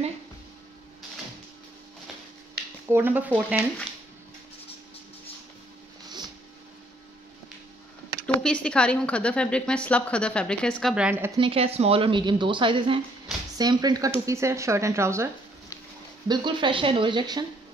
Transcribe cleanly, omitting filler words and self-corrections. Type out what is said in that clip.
में। Code number 410। To piece दिखा रही हूँ खद्दर फैब्रिक में, स्लब खद्दर फैब्रिक है इसका, ब्रांड एथनिक है, स्मॉल और मीडियम दो साइजेस हैं। सेम प्रिंट का टू पीस है, shirt and trouser, बिल्कुल फ्रेश है, नो रिजेक्शन।